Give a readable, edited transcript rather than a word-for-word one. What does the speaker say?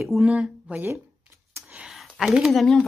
Ou non, vous voyez. Allez les amis, on va